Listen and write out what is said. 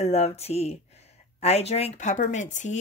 I love tea. I drank peppermint tea.